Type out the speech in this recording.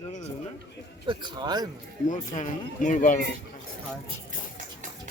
খায় না। মোর খায় না, মোর 12। খায়।